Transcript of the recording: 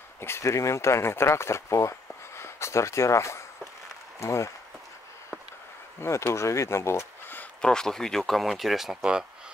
Экспериментальный трактор по стартерам. Мы, ну, это уже видно было в прошлых видео, кому интересно по